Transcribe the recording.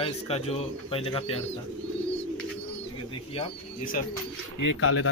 इसका जो पहले का प्यार था। ठीक है, देखिए आप ये सब, ये काले।